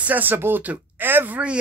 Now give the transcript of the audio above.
Accessible to every